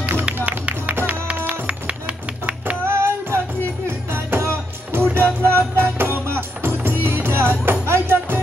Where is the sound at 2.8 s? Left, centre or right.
Right.